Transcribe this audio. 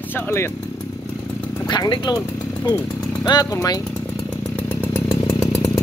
Sợ liền. Em khẳng định luôn. Con máy.